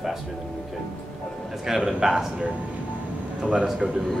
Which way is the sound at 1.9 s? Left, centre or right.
Centre.